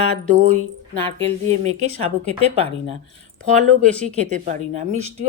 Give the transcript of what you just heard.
দই, নারকেল দিয়ে মেখে সাবু খেতে পারি না, ফলও বেশি খেতে পারি না, মিষ্টিও।